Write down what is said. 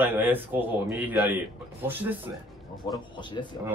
来のエース候補、右左。星ですね。これ星ですよ。